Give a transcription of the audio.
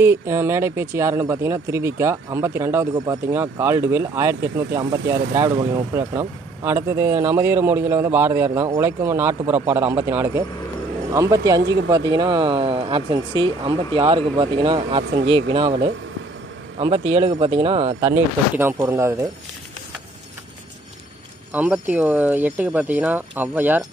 மேடை பேச்சு யாருன்னு பார்த்தீங்கன்னா திருவிக்கா. 52வதுக்கு பார்த்தீங்கன்னா கால்டுவெல். 1856 திராவிட மொழியின் ஒப்பிலக்கணம். அடுத்தது நமதீர மொழியில் வந்து பாரதியார் தான். உழைக்கும் நாட்டுப்புற பாடல் 54க்கு. 55க்கு பார்த்தீங்கன்னா ஆப்ஷன் சி. 56க்கு பார்த்தீங்கன்னா ஆப்ஷன் ஏ வினாவல். 57க்கு பார்த்தீங்கன்னா தண்ணீர் தொட்டி தான் பொருந்தாதது. 58க்கு பார்த்தீங்கன்னா ஔவையார்.